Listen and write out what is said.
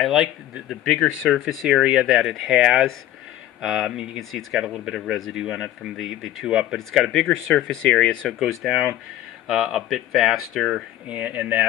I like the bigger surface area that it has. You can see it's got a little bit of residue on it from the 2-Up, but it's got a bigger surface area, so it goes down a bit faster and that.